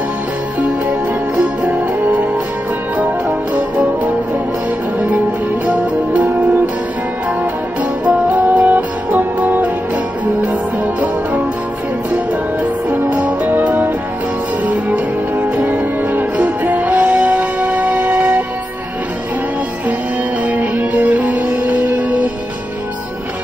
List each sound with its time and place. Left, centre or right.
0.6 s music: right
8.0 s music: right
12.9 s music: right
15.5 s music: right
20.4 s music: right